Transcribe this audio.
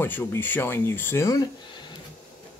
Which we'll be showing you soon.